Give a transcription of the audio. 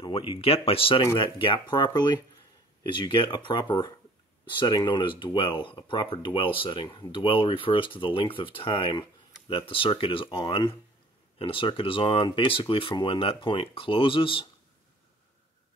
And what you get by setting that gap properly is you get a proper setting known as dwell, a proper dwell setting. Dwell refers to the length of time that the circuit is on, and the circuit is on basically from when that point closes.